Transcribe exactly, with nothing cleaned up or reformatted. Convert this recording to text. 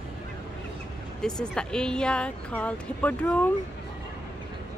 This is the area called Hippodrome.